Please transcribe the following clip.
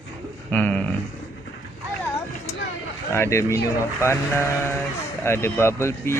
Ada minuman panas, ada bubble bee.